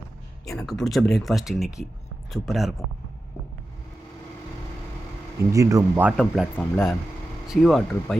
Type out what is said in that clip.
எனக்கு பிடிச்ச பிரேக்ஃபாஸ்ட் இன்றைக்கி சூப்பராக இருக்கும். Engine room bottom பிளாட்ஃபார்மில் சீ வாட்டர்.